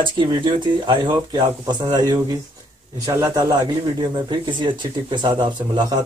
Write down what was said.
आज की वीडियो थी, I hope कि आपको पसंद आई होगी। इंशाअल्लाह ताला अगली वीडियो में फिर किसी अच्छी टिप के साथ आपसे मुलाकात।